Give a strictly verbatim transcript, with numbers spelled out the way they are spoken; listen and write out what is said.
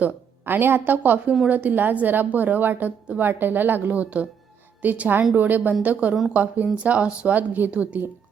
आणि आता कॉफीमुळं तिला जरा बरं वाटत वाटायला लागलं होतं. ती छान डोळे बंद करून कॉफीचा आस्वाद घेत होती.